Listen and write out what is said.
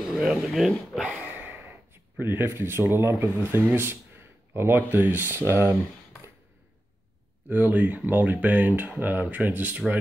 Around again. It's a pretty hefty sort of lump of the things. I like these early multiband transistor